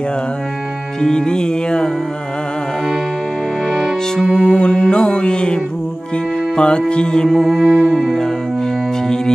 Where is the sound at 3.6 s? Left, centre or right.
Centre.